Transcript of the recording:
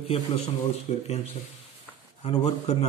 K plus one whole square cancel. આનો વર્ગ કરી.